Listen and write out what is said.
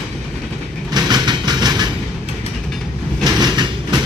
(no speech)